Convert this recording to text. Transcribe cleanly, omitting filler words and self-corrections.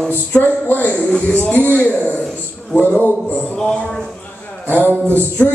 Straightway his ears were open, and the stream.